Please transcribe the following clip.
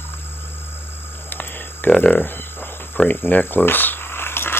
Got a prank necklace.